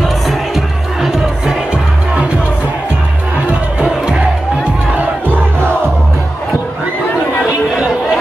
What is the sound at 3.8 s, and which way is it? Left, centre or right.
Music, centre.